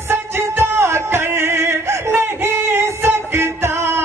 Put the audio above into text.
सजदा कर नहीं सकता।